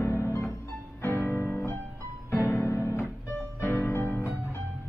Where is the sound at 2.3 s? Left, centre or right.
Left.